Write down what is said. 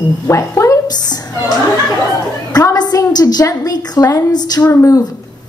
Wet wipes? Promising to gently cleanse to remove.